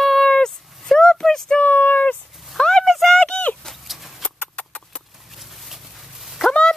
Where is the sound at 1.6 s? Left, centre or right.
Left.